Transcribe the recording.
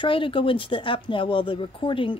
Try to go into the app now while the recording